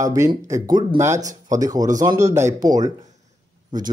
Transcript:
Have been a good match for the horizontal dipole, which